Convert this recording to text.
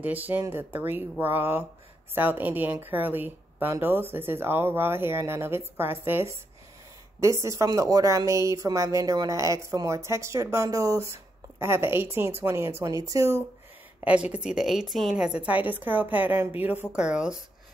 Condition, the 3 raw South Indian curly bundles. This is all raw hair, none of it's processed. This is from the order I made from my vendor when I asked for more textured bundles. I have an 18, 20, and 22. As you can see, the 18 has the tightest curl pattern, beautiful curls.